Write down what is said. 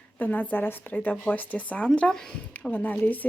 До нас зараз прийде в гості Сандра. Вона Лізі.